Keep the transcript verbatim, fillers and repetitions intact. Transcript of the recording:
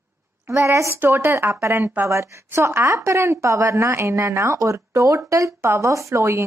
Whereas total apparent power. So apparent powerனா என்னன்னா ஒரு total power flowing.